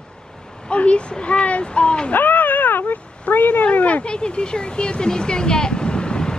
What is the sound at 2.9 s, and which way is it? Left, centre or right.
Speech, left.